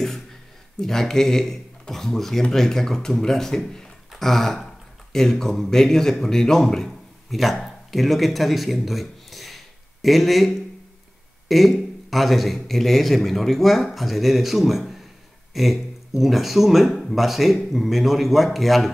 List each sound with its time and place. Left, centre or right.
0.7 s a man's voice: centre
7.2 s a man's voice: centre